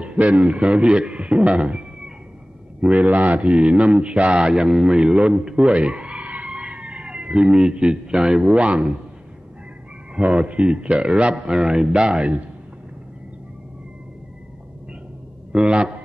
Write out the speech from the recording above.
เซนเขาเรียกว่า เวลาที่น้ำชายังไม่ล้นถ้วย คือมีจิตใจว่าง พอที่จะรับอะไรได้ หลัก